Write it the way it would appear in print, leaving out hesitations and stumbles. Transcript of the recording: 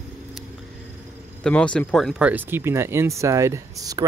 The most important part is keeping that inside scratch.